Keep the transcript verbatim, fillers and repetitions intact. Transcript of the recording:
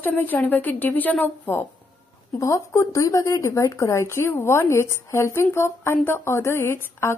ଆମେ ଜାଣିବା କି division of verb. ଭର୍ବକୁ ଦୁଇ ଭାଗରେ ଡିଭାଇଡ କରାଯାଇଛି। One is helping verb and the other is.